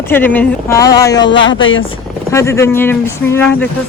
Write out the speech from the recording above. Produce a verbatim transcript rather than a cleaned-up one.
Otelimiz. Hala yollardayız. Hadi deneyelim. Bismillah de kız.